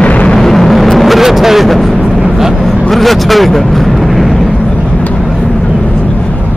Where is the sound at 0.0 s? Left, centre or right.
Left.